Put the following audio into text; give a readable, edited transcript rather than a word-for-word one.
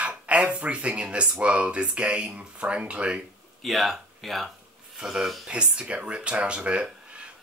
Everything in this world is game, frankly. Yeah, yeah. For the piss to get ripped out of it.